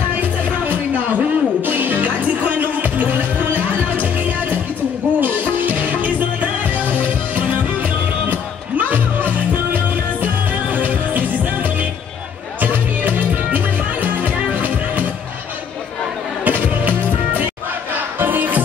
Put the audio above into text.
Instagram na huu kati kwenu kulala chini ya kitunguu. Hizo dharau mwanamke. Mama.